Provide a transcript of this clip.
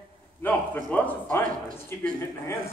No, the gloves are fine. I just keep getting hit in the hands.